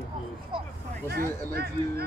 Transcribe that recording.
Parce qu'elle m'a dit.